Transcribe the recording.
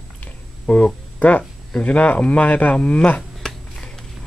뭘까? 영준아, 엄마 해봐, 엄마.